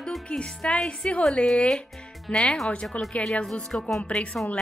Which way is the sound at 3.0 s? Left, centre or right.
Left.